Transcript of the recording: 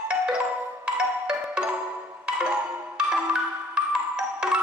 (no speech)